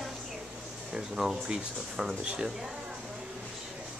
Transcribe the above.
Here's an old piece of the front of the ship.